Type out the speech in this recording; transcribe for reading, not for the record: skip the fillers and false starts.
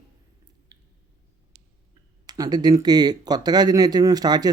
అంటే దీనికి కొత్తగా దీన్ని అయితే మేము స్టార్ట్.